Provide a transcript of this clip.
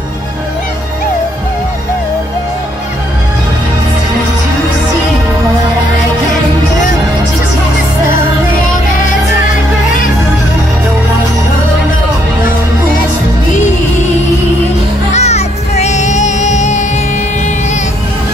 It's time to see what I can do to test the limits and break through. No right, no, no, no rules for me. I'm free.